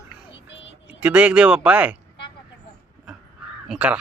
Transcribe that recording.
तिथं एक देव बाप्पा आहे. करा.